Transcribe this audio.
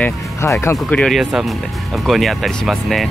はい、韓国料理屋さんもね、向こうにあったりしますね。